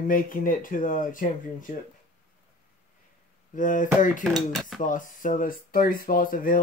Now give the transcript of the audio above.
Making it to the championship. The 32 spots. So there's 30 spots available.